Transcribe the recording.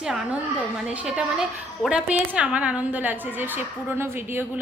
যে আনন্দ, মানে সেটা মানে ওরা পেয়েছে, আমার আনন্দ লাগছে যে সে পুরোনো ভিডিওগুলো।